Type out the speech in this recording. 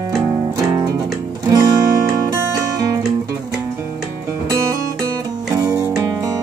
(no speech)